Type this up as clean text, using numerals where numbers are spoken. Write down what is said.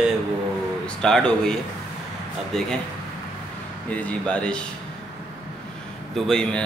वो स्टार्ट हो गई है। अब देखें ये जी बारिश दुबई में।